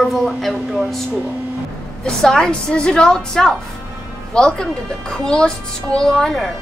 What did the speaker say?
Orville Outdoor School. The sign says it all itself. Welcome to the coolest school on earth.